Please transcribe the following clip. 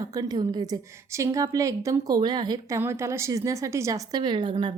झाकण ठेवून घ्यायचे. शेंगा आपल्या एकदम कोवळ्या आहेत, त्यामुळे त्याला शिजण्यासाठी जास्त वेळ लागणार.